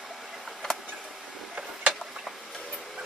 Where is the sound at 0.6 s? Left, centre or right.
Centre.